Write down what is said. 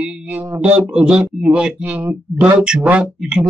24 Ocak ve 24 Şubat.